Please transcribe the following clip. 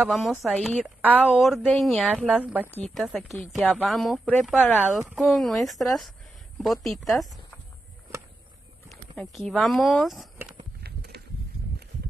Vamos a ir a ordeñar las vaquitas. Aquí ya vamos preparados con nuestras botitas. Aquí vamos.